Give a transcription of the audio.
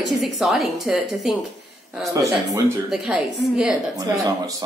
Which is exciting to think. Especially in winter. The case. Yeah, that's right. There's not much.